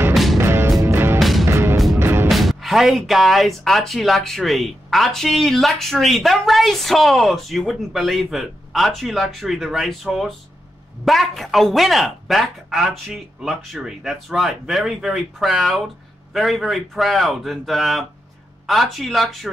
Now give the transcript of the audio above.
Hey guys, Archie Luxury. Archie Luxury, the racehorse! You wouldn't believe it. Archie Luxury, the racehorse. Back a winner! Back Archie Luxury. That's right. Very, very proud. Very, very proud. And Archie Luxury.